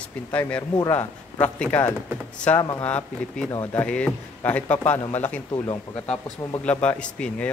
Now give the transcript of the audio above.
Spin timer, mura, practical sa mga Pilipino dahil kahit papano malaking tulong pagkatapos mo maglaba, spin. Ngayon,